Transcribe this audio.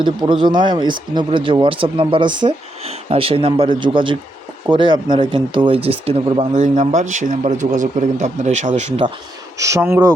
যদি প্রয়োজন হয়, স্ক্রিনের উপরে যে হোয়াটসঅ্যাপ নাম্বার আছে সেই নাম্বারে যোগাযোগ করে আপনারা কিন্তু এই যে স্ক্রিনের উপরে বাংলাদেশ নাম্বার, সেই নাম্বারে যোগাযোগ করে কিন্তু আপনারা এই সাজেশনটা সংগ্রহ।